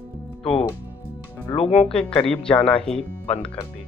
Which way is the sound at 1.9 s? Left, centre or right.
Centre.